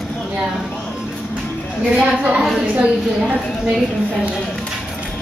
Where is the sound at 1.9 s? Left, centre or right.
Right.